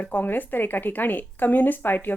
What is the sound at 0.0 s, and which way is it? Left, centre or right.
Speech, left.